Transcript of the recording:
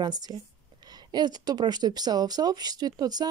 Это то, про что я писала в сообществе, тот